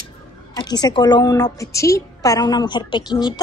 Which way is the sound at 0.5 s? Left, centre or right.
Centre.